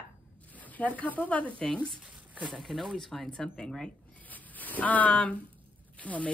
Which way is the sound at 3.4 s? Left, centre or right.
Centre.